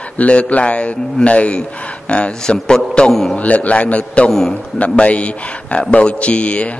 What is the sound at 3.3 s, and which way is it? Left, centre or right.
Speech, left.